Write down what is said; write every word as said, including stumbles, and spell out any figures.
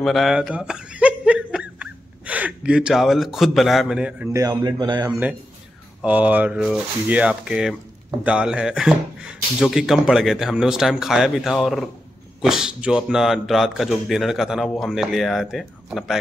बनाया था। ये चावल खुद बनाया मैंने, अंडे आमलेट बनाए हमने, और ये आपके दाल है जो कि कम पड़ गए थे, हमने उस टाइम खाया भी था, और कुछ जो अपना रात का जो डिनर का था ना वो हमने ले आए थे अपना पैक।